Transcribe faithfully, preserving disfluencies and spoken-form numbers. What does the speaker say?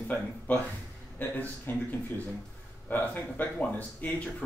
Thing, but it is kind of confusing. Uh, I think the big one is age appropriate.